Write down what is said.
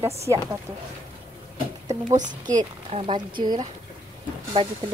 Dah siap dah tu. Kita bubuh sikit baja lah. Baja telur.